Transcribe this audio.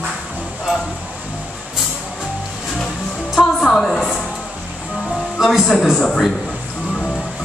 Tell us how it is. Let me set this up for you.